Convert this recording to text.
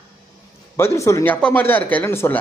பதில் சொல்லு. நீ அப்பா மாதிரி தான் இருக்க, இல்லைன்னு சொல்ல.